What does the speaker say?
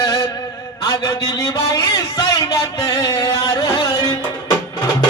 अग दिली बाई सैन्यात आरळी.